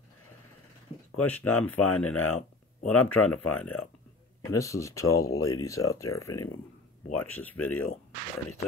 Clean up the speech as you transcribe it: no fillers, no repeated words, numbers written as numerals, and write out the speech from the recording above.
The question I'm finding out, what I'm trying to find out, and this is to all the ladies out there, if anyone watch this video or anything.